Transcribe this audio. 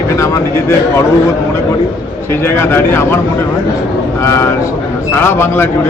এখানে আমরা নিজেদের গর্ববোধ মনে করি। সেই জায়গায় দাঁড়িয়ে আমার মনে হয় সারা বাংলা জুড়ে।